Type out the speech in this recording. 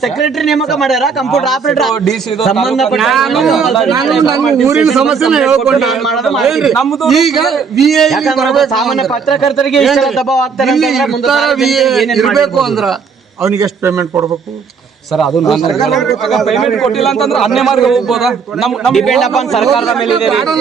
Secretary ನೇಮಕ ಮಾಡ್ಯಾರ, computer operator DC. ಸಂಬಂಧಪಟ್ಟ ನಾನು ನನ್ನ ಊರಿನ ಸಮಸ್ಯೆನ ಹೇಳ್ಕೊಂಡೆ. ಏನ್ರಿ? ಈಗ VA ಯಾಕಂದ್ರೆ ಒಬ್ಬ ಸಾಮಾನ್ಯ ಪತ್ರಕರ್ತರಿಗೆ ಇಷ್ಟೆಲ್ಲ ದಬಾವ್ ಆಗ್ತಾರೆ ಇಲ್ಲಿ ಅಂತಂದ್ರೆ ಮುಂದೆ ಇರ್ತಾರ VA ಸಾರ್ವಜನಿಕರಿಗೆ ಏನೇನ್ ಇರ್ಬೇಕು ಅಂದ್ರ ಅವನಿಗೆ ಎಷ್ಟು ಪೇಮೆಂಟ್ ಕೊಡ್ಬೇಕು? ಸರ್, ಅದು ನಾನು ಪೇಮೆಂಟ್ ಕೊಟ್ಟಿಲ್ಲ ಅಂತಂದ್ರೆ ಅನ್ಯ ಮಾರ್ಗ ಹೋಗ್ಬೋದಾ? ಡಿಪೆಂಡ್ ಅಪಾನ್ ಸರ್ಕಾರದ ಮೇಲೆ ಇದೆ ರೀ.